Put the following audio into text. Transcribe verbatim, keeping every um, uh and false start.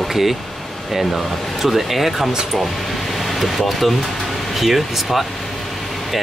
Okay, and uh, so the air comes from the bottom here, this part.